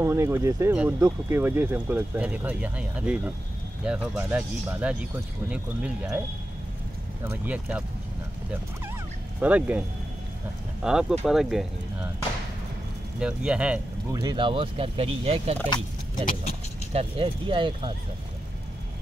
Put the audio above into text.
होने की वजह से, वो दुख की वजह से हमको लगता है। देखो यहाँ यहाँ जी जी, जय हो बालाजी, बालाजी को छूने को मिल जाए समझिए क्या पूछना। देखो परख गए हैं आपको, परख गए हैं। हाँ ये है बूढ़ी लावोस कर करी, ये कर करी, ये देखो कर एक दिया एक हाथ से।